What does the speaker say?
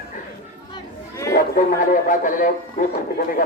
सातपुते महाले बाद झालेले आहेत. एक कुस्ती कमी करा.